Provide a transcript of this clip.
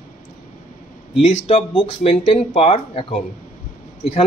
List of books maintain per account. এখানে।